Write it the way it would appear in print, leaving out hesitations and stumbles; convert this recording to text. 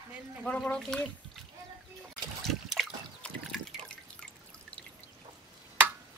বড় বড় পিস।